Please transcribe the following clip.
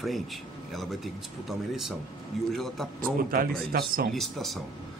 Frente, ela vai ter que disputar uma eleição. E hoje ela está pronta para isso. Licitação. Licitação.